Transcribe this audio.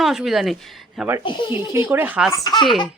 অসুবিধা নেই। আবার খিলখিল করে হাসছে।